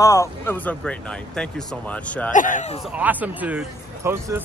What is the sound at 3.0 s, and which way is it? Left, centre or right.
Speech, centre.